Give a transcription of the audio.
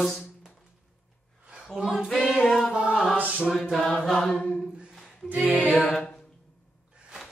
Und wer war schuld daran? Der.